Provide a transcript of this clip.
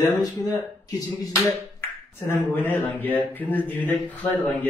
دەم ئېلىش كۈنى كېچىنى كېچىلىمەي سەنەمگە ئوينايدىغان گەپ، كۈندۈز دېۋىدەك ئۇخلايدىغان گەپ.